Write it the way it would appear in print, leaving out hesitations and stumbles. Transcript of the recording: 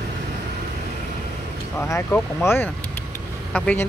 Rồi hai cốt còn mới nè. Đặc biệt nhìn.